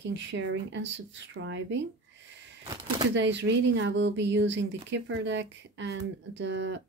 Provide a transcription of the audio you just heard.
Sharing and subscribing. For today's reading I will be using the Kipper deck and the